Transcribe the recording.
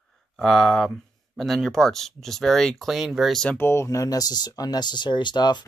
And then your parts. Just very clean, very simple, no unnecessary stuff.